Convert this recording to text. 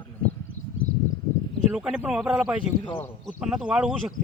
म्हणजे लोकांनी पण वापरायला पाहिजे. हो. उत्पन्नात वाढ होऊ शकते.